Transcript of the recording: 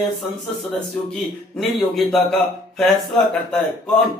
संसद सदस्यों की निर्योग्यता का फैसला करता है। कौन?